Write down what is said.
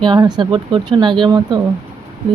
আর support করছো না আগের মতো।